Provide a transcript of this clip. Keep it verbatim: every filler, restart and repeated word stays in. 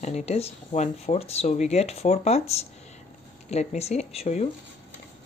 And it is one fourth. So we get four parts. Let me see, show you.